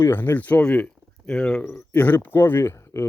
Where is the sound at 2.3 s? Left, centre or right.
Left.